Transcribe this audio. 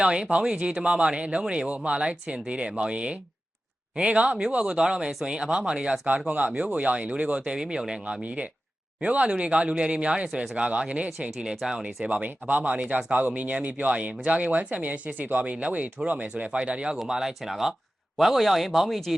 ရောက်ရင်ဘောင်းဘီကြီးတမမနဲ့လုံးမနေဖို့မှာလိုက်ချင်သေးတယ်မောင်ရင်။ငယ်ကမြို့ပေါ်ကိုသွားတော့မယ်ဆိုရင်အဘမာနေကျစကားတခွန်းကမြို့ကိုရောက်ရင်လူတွေကိုတည်ပြီးမယုံနဲ့ငါမီးတဲ့။မြို့ကလူတွေကလူလည်တွေများတယ်ဆိုတဲ့စကားကယနေ့အချိန်ထိလည်းကြားအောင်နေသေးပါပဲ။အဘမာနေကျစကားကိုမိညမ်းပြီးပြောရရင်မကြာခင်ဝမ်းချန်ပီယံရှစ်စီသွားပြီးလက်ဝှေ့ထိုးတော့မယ်ဆိုတဲ့ဖိုက်တာတယောက်ကိုမှာလိုက်ချင်တာကဝမ်းကိုရောက်ရင်ဘောင်းဘီကြီး။